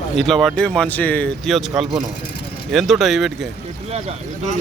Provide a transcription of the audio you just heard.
ఇట్లా పట్టి మనిషి తీయొచ్చు కలుపును. ఎంత ఉంటాయి వీటికి?